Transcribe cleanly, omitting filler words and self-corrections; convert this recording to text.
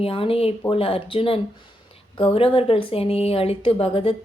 யானையைப் போல் அர்ஜுனன் கௌரவர்கள் சேனையை அழித்து பகதத்தன்.